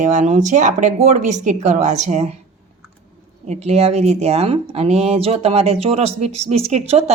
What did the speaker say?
લેવાનું છે. આપણે ગોળ બિસ્કિટ કરવા છે એટલે આવી રીતે આમ. અને જો તમારે ચોરસ બિસ્કિટ જોતા.